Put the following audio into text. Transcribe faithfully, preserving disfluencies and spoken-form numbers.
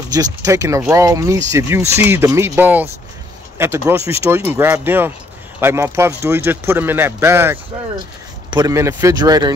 Just taking the raw meats. If you see the meatballs at the grocery store, you can grab them. Like my pops do, he just put them in that bag, Yes, sir. Put them in the refrigerator.